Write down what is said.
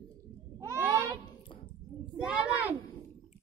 8, 7.